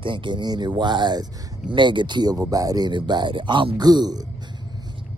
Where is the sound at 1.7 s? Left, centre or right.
Right.